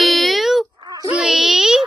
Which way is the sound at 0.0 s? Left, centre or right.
Centre.